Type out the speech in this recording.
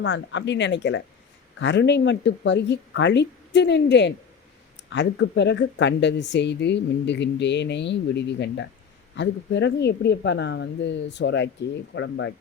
அப்படின்னு நினைக்கல. கருணை மட்டும் பருகி கழித்து நின்றேன். அதுக்கு பிறகு கண்டது செய்து மிண்டுகின்றேனே விடுதி கண்டார். அதுக்கு பிறகு எப்படியப்பா நான் வந்து சோறாக்கி குழம்பாக்கி.